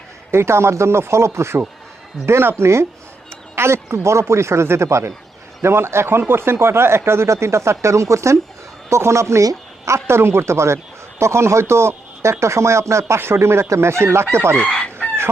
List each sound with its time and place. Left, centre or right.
0.3 s speech: right
13.1 s speech: right
14.5 s chicken: centre